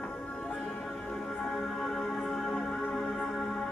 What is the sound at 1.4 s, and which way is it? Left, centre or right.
Music, centre.